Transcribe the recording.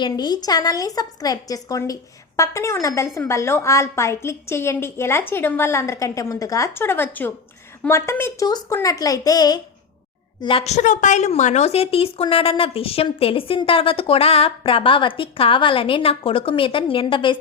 చేయండి, ఛానల్ని సబ్స్క్రైబ్ చేసుకోండి, పక్కనే ఉన్న బెల్ సింబల్లో ఆల్ పై క్లిక్ చేయండి. ఇలా చేయడం వల్ల అందరికంటే ముందుగా చూడవచ్చు. మొత్తం మీరు చూసుకున్నట్లయితే ₹1,00,000 మనోజే తీసుకున్నాడన్న విషయం తెలిసిన తర్వాత కూడా ప్రభావతి కావాలనే నా కొడుకు మీద నింద.